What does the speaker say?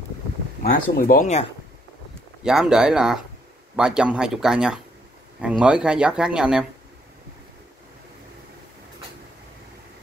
Mã số 14 nha. Giá em để là 320k nha. Hàng mới khá giá khác nha anh em.